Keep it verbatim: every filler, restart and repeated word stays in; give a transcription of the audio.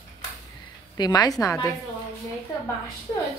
Tem mais nada. Mas ela aumenta bastante.